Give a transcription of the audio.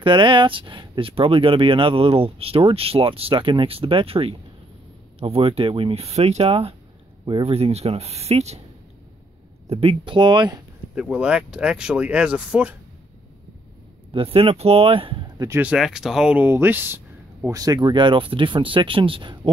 That out, there's probably going to be another little storage slot stuck in next to the battery. I've worked out where my feet are, where everything's going to fit. The big ply that will act actually as a foot. The thinner ply that just acts to hold all this or segregate off the different sections.